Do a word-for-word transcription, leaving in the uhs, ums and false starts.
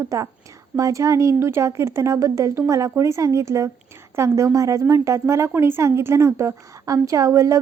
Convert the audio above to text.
होता. माझ्या आणि इंदूच्या कीर्तनाबद्दल तुम्हाला कोणी सांगितलं? चांगदेव महाराज म्हणतात, मला कोणी सांगितलं नव्हतं. आमच्या वल्लभ.